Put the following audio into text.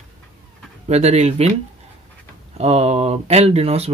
Whether he'll win. L denotes